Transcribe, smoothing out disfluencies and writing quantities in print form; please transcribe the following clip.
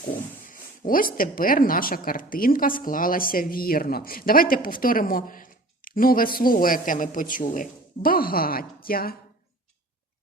Ось тепер наша картинка склалася вірно. Давайте повторимо нове слово, яке ми почули. Багаття.